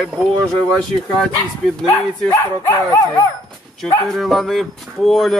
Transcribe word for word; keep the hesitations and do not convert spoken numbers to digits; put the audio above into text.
Боже, вашій хаті спідниці строкаті, чотири лани поля.